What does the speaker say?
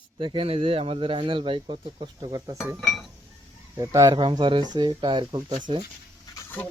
দেখেন এই যে আমাদের আইনাল ভাই কত কষ্ট করতেছে, টায়ার পাংচার হয়েছে, টায়ার খুলতেছে।